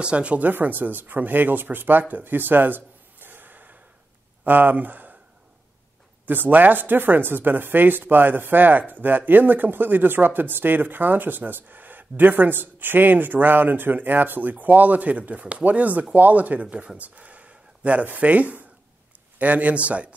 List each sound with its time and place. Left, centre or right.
0.0 s a man's voice: right
0.5 s speech: right
6.2 s a man's voice: right